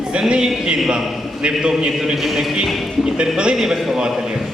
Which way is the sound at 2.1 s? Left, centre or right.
Centre.